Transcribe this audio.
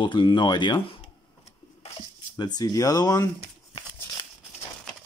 No idea. Let's see the other one.